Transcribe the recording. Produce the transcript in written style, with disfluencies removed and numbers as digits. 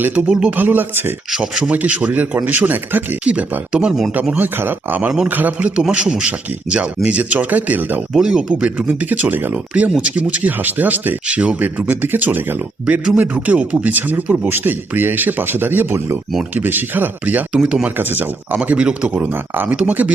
তো বলবো ভালো লাগছে। সবসময় কি শরীরের কন্ডিশন এক থাকে? কি ব্যাপার, তোমার মনটা মনে হয় খারাপ? আমার মন খারাপ হলে তোমার সমস্যা কি? যাও নিজের চরকায় তেল দাও, বলেই অপু বেডরুমের দিকে চলে গেল। প্রিয়া মুচকি মুচকি হাসতে হাসতে সেও বেডরুমের দিকে চলে গেল। বেডরুমে ঢুকে অপু বিছানার উপর বসতেই প্রিয়া এসে পাশে দাঁড়িয়ে বলল, মন কি বেশি খারাপ? প্রিয়া, তুমি তোমার কাছে যাও, আমাকে বিরক্ত করো না, আমি তোমাকে।